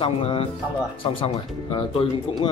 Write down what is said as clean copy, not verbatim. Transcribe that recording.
Xong rồi. Xong rồi. Tôi cũng.